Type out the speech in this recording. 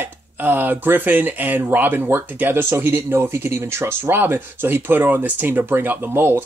Griffin and Robin worked together, so he didn't know if he could even trust Robin, so he put her on this team to bring out the moles.